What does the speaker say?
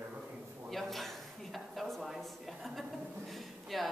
Looking for. Yep, yeah, that was wise, yeah. Yeah.